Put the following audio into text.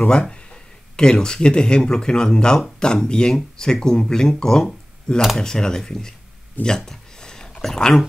Comprobar que los 7 ejemplos que nos han dado también se cumplen con la tercera definición. Ya está. Pero bueno,